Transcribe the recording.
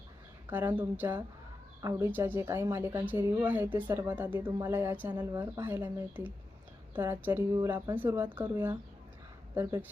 कारण तुमच्या आवडीच्या जे काही मालिकांचे रिव्ह्यू आहेत ते सर्वात आधी तुम्हाला या चॅनलवर पाहायला मिळतील. तर आजच्या रिव्ह्यूला आपण सुरुवात करूया. तर प्रेक्षक.